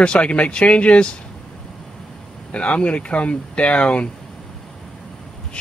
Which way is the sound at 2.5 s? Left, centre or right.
Left.